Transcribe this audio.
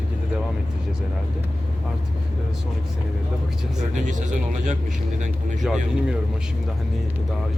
Şekilde devam ettireceğiz herhalde. Artık sonraki senelere de bakacağız. Dördüncü sezon olacak mı? Şimdiden konuşuluyor Ya bilmiyorum, o şimdi hani daha.